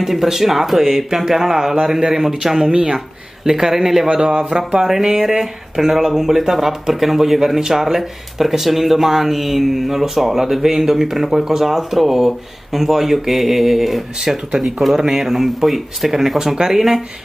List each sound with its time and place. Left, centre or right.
0.0 s speech: centre
2.7 s speech: right
3.4 s speech: centre
4.2 s speech: right
5.2 s speech: centre
14.2 s speech: centre